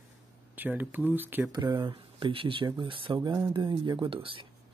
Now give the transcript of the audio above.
Diário Plus, que é para peixes de água salgada e água doce.